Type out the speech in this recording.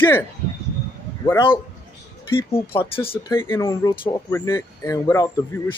Again, without people participating on Real Talk with Nick and without the viewership.